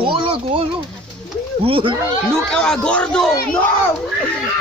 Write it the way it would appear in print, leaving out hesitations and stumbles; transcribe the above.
Golo, golo. Look at gordo! No!